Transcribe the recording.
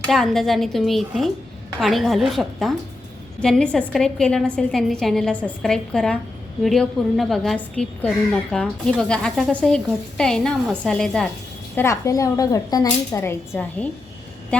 त्या अंदाजाने तुम्ही इथे पाणी घालू शकता. ज्यांनी सबस्क्राईब केलं नसेल त्यांनी चॅनलला सबस्क्राईब करा. व्हिडिओ पूर्ण बघा, स्किप करू नका. हे बघा, आता कसं हे घट्ट आहे ना मसालेदार, तर आपल्याला एवढं घट्ट नाही करायचं आहे.